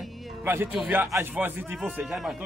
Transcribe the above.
Pra gente ouvir as vozes de vocês. Já imaginou?